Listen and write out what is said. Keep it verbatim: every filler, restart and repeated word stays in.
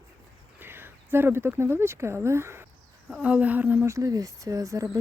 Заробіток невеличкий, але, але гарна можливість заробити.